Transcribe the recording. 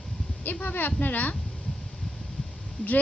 এভাবে আপনারা।